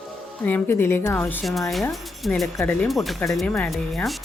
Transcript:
ഇനി നമുക്ക് ഇതിലേക്ക് ആവശ്യമായ നിലക്കടലയും പൊട്ടുക്കടലയും ആഡ് ചെയ്യാം.